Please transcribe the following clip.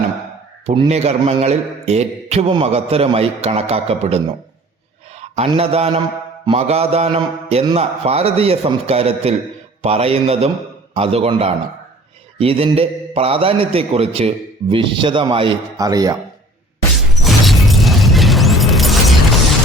പുണ്യകർമ്മങ്ങളിൽ ഏറ്റവും മഹത്തരമായി കണക്കാക്കപ്പെടുന്നു. അന്നദാനം മഹാദാനം എന്ന ഭാരതീയ സംസ്കാരത്തിൽ പറയുന്നതും അതുകൊണ്ടാണ്. ഇതിന്റെ പ്രാധാന്യത്തെക്കുറിച്ച് വിശദമായി അറിയാം.